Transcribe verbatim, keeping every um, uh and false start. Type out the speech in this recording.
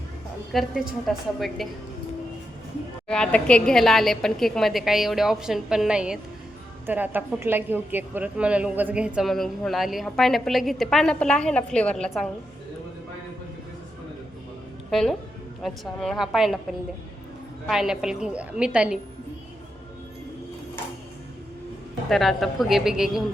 करते छोटासा बड्डे. आता केक घ्यायला आले, पण केकमध्ये काही एवढे ऑप्शन पण नाही आहेत. तर आता कुठला घेऊ केक? परत म्हणाल उगाच घ्यायचं म्हणून घेऊन आली. हा पायनॅपल घेते. पायनॅपल आहे ना फ्लेवरला चांगलं? है ना? अच्छा, मग हा पायनॅपल दे. पायनॅपल घे मिताली. तर आता फुगे बिगे घेऊन.